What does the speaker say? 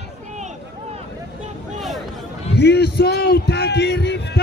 Ҳисоб та гирифта.